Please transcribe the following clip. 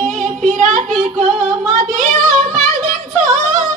पिरातीको म दियो बाल्दिन्छु।